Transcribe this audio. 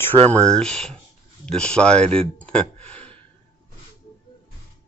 Tremors decided.